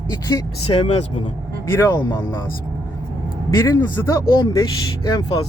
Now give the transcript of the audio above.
2 sevmez bunu. 1'e alman lazım. Birin hızı da 15 en fazla.